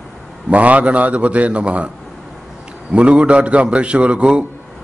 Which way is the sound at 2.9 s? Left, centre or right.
Centre.